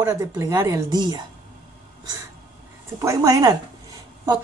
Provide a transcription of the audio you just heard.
Horas de plegaria al día. ¿Se puede imaginar? No.